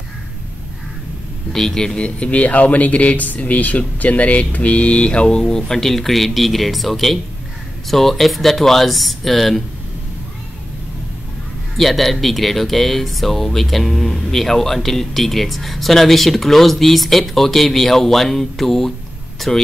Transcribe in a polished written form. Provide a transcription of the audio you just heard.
D grade, we how many grades we should generate? We have until grade D grades. Okay, so if that was yeah, the D grade. Okay, so we have until D grades. So now we should close these if, okay, we have 1 2 3.